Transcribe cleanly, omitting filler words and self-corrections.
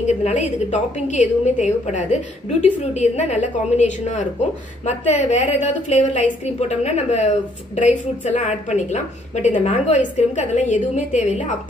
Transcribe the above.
அப்படிங்கிறதுனால இதுக்கு டாப்பிங்க்கு எதுவுமே தேவைப்படாது. டியூட்டி ஃப்ரூட்டி இருந்தால் நல்ல காம்பினேஷனாக இருக்கும். மற்ற வேற ஏதாவது ஃப்ளேவரில் ஐஸ்கிரீம் போட்டோம்னா நம்ம ட்ரை ஃப்ரூட்ஸ் எல்லாம் ஆட் பண்ணிக்கலாம். பட் இந்த மேங்கோ ஐஸ்கிரீமுக்கு அதெல்லாம் எதுவுமே தேவையில்லை.